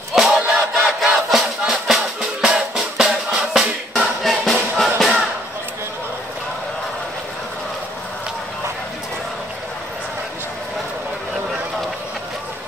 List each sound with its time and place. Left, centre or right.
0.1 s battle cry: centre
1.0 s music: centre
3.9 s music: centre